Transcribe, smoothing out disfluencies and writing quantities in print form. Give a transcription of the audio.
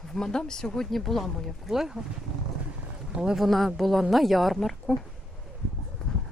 В мадам сьогодні була моя колега, але вона була на ярмарку.